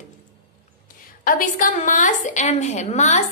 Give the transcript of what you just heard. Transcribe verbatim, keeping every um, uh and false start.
अब इसका मास m है, मास।